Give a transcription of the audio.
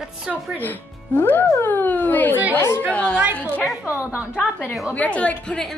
That's so pretty. Ooh. Wait, It's like scribble light Be careful, don't drop it or it will break. We have to put it in